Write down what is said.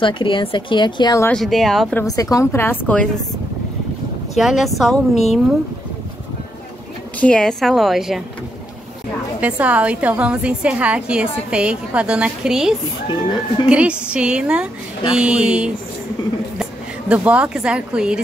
Sua criança aqui, aqui é a loja ideal para você comprar as coisas. Que olha só o mimo que é essa loja. Pessoal, então vamos encerrar aqui esse take com a dona Cristina e do Box Arco-Íris.